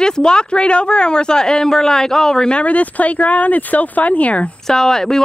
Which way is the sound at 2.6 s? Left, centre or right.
Left.